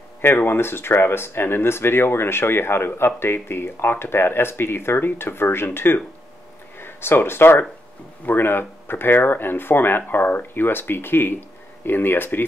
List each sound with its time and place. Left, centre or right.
0.2 s speech: left